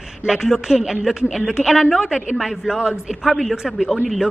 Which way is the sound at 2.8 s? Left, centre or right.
Right.